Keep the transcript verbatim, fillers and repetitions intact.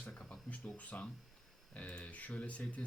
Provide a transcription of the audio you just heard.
Kapatmış doksan. Ee, şöyle S T.